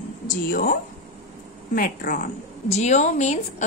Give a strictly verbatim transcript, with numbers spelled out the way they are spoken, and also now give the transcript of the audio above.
Geometron. Geo means